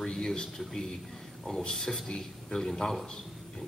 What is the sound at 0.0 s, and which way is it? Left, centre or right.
A man's voice, centre.